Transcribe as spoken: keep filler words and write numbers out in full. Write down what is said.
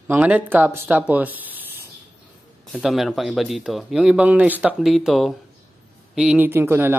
Mga net caps, tapos ito meron pang iba dito. Yung ibang na-stock dito, iinitin ko na lang.